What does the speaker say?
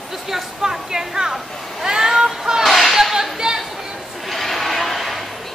Då ska jag sparka en här. Jaha, det var den som gjorde så.